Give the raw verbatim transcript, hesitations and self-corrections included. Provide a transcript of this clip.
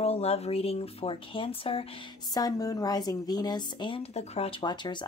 Love reading for Cancer, Sun, Moon, Rising, Venus, and the Crotch Watchers.